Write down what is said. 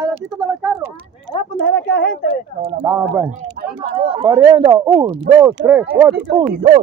Adelantito estaba el carro. Allá donde se ve que hay gente, ve. Vamos pues. Corriendo. 1, 2, 3, 4, 1, 2.